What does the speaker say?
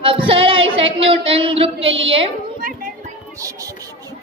अब sir Isaac Newton group के लिए।